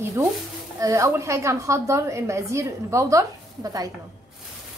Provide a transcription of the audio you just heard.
يدوب. أول حاجة هنحضر المقادير ال powder بتاعتنا.